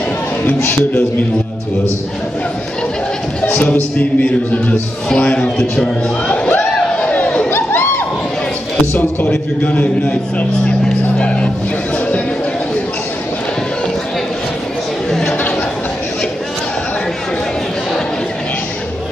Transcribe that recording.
It sure does mean a lot to us. Self-esteem meters are just flying off the charts. This song's called If You're Gonna Ignite.